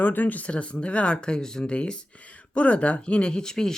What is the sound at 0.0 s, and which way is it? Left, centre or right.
Speech, left.